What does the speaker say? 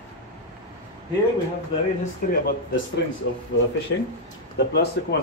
Here we have the real history about the strings of fishing. The plastic ones.